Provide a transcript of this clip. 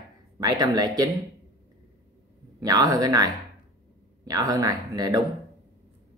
709 nhỏ hơn cái này, nhỏ hơn này này đúng.